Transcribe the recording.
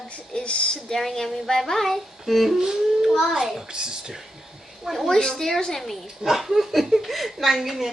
Is staring at me. Bye bye. Why? Bugs is staring. He always stares at me. นั่งอยู่เนี่ย.